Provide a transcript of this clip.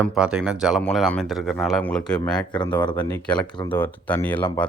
பார்த்தீங்கன்னா ஜலமூலையில் அமைந்திருக்கிறனால உங்களுக்கு மேற்கிருந்து வர தண்ணி, கிழக்கிருந்து வர தண்ணி எல்லாம்.